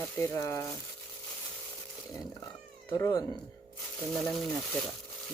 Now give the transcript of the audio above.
Natira. Ayan, oh, turon. Ito na lang yung natira.